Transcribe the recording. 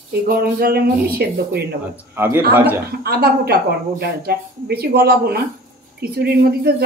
এই গরম জলের মধ্যে সেদ্ধ করে নেবো। আগে ভাজা, আদা ফুটা করবো ডালটা, বেশি গলাবো না, খিচুড়ির মধ্যে তো।